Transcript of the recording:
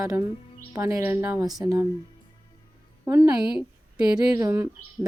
12ஆம் வசனம். உன்னை பெரிதும்.